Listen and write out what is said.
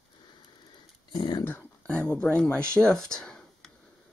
And I will bring my shift.